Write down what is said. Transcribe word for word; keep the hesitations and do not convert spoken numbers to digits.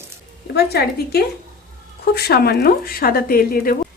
এবার চারিদিকে খুব সামান্য সাদা তেল দিয়ে দেবো।